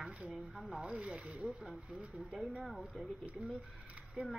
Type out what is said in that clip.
Thì không nổi, bây giờ chị ước là chị thiện chí nó hỗ trợ cho chị cái.